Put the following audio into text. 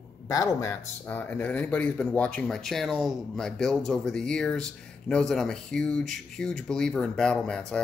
Battlemats, and if anybody who's been watching my channel, my builds over the years, knows that I'm a huge, huge believer in battle mats. I